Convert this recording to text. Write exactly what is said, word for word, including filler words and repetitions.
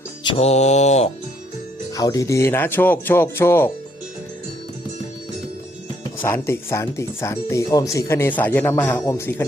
โชค เอาดีๆนะ โชคโชคโชค สารติสารติสารติโอมสีคเนสายนมหาโอมสีค